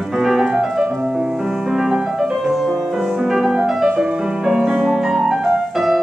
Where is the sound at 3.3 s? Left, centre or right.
Centre.